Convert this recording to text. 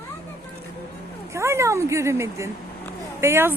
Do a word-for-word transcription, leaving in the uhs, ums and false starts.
Hala mı göremedin? Beyaz.